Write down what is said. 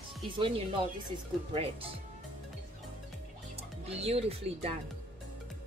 Is when you know this is good bread. Beautifully done.